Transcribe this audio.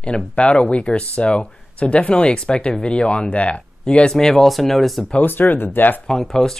in about a week or so, so definitely expect a video on that. You guys may have also noticed the poster, the Daft Punk poster.